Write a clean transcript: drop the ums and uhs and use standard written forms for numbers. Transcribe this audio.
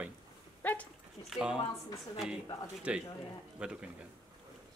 Red. It's been a while since I read it, but I did D. enjoy it. Red or green again?